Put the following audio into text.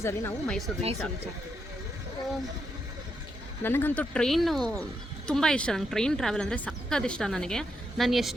ಅಲ್ಲಿ ನಾವು ಮೈಸೂರು ರೀಚ್ ಆಗ್ತೀವಿ. ನನಗಂತೂ ಟ್ರೈನು ತುಂಬ ಇಷ್ಟ. ನಂಗೆ ಟ್ರೈನ್ ಟ್ರಾವೆಲ್ ಅಂದರೆ ಸಕ್ಕತ್ ಇಷ್ಟ ನನಗೆ. ನಾನು ಎಷ್ಟು.